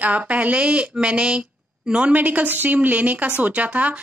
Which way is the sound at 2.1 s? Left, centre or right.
Right.